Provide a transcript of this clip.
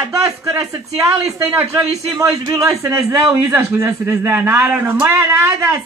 Doskora socijalista, inače ovi svi moji su bili u SNSD-u, izašli iz SNSD-a, naravno. Moja nada.